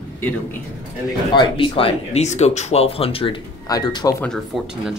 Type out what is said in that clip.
Italy. And they got All right, be quiet. These go 1,200, either 1,200, 1,400.